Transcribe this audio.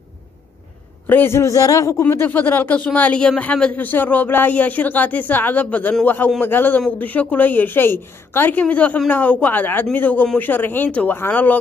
Ra-iisul wasaaraha Xukuumadda Federaalka Soomaaliya Maxamed Xuseen Rooble ayaa shir qaatay saacado badan waxa uu magaalada Muqdisho kula yeeshay qaar ka mid ah xubnaha ugu cadcad midowda musharaxiinta, waxaana loo.